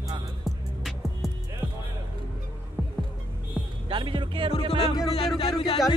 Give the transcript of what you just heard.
जानवी जी रुकिए रुकिए मैम, रुकिए रुकिए रुकिए।